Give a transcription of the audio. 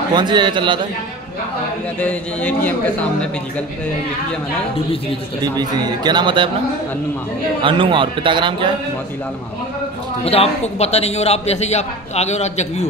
कौन सी जगह चल रहा था? ATM के सामने फिजिकल ATM है ना, डीबीसी। क्या नाम बताया अपना? अन्नू माहौर। अन्नू और पिता का नाम क्या है? मोतीलाल माहौर। मतलब आपको पता नहीं है और आप ऐसे ही आप आगे और आज जख्मी हो।